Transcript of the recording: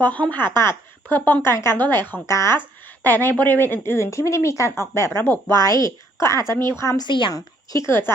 พาะห้องผ่าตัด เพื่อป้องกันการรั่วไหลของก๊าซ แต่ในบริเวณอื่น ๆ ที่ไม่ได้มีการออกแบบระบบไว้ ก็อาจจะมีความเสี่ยงที่เกิดจาก